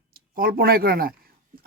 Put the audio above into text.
কল্পনাই করে না।